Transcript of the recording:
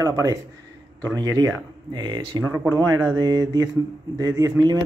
A la pared, tornillería, si no recuerdo mal, era de 10 milímetros.